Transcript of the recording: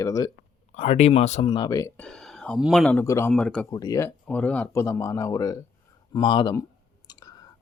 ஆடி மாதம்னாவே அம்மன் அனுகிரகம் இருக்கக்கூடிய ஒரு அற்புதமான ஒரு மாதம்.